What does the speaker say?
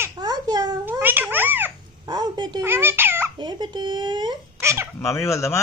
आ जाओ, आ जाओ, आओ बेटे, ए बेटे। मम्मी बोल दो।